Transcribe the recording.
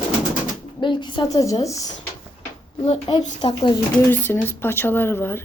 Belki satacağız. Bunlar hepsi taklacı, görürsünüz. Paçaları var.